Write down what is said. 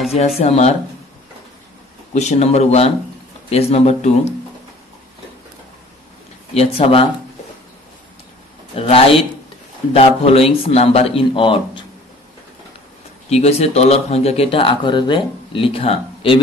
আজি আছে আমাৰ question number 1, page number 2। ইয়াত চাবা, write the following number in word. কি কৈছে? তলৰ সংখ্যাকেইটা আখৰেৰে লিখা।